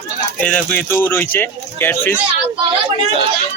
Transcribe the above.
এই দেখো, এতেও রয়েছে ক্যাটফিশ।